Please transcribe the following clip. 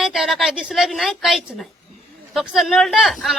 त्याला काय दिसलं बी नाही, काहीच नाही. फक्त नळड आणि.